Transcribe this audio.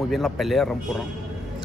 Muy bien la pelea round por round.